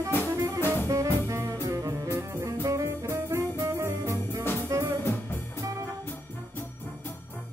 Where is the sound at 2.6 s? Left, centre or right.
Right.